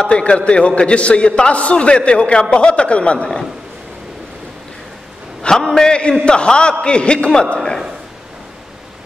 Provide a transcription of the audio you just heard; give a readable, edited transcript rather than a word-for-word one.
बातें करते हो कि जिससे ये तास्सुर देते हो कि हम बहुत अक्लमंद हैं, हम में इंतहा की हिकमत है।